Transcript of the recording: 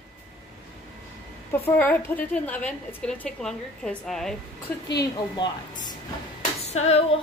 Before I put it in the oven, it's gonna take longer because I'm cooking a lot. So.